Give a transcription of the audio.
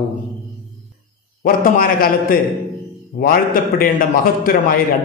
വർത്തമാനകാലത്ത് വാഴ്ത്തപ്പെടേണ്ട മഹത്തരമായ.